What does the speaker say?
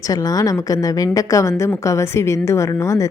வச்சிடலாம். நமக்கு அந்த வெண்டைக்காய் வந்து முக்கால்வாசி வெந்து வரணும். அந்த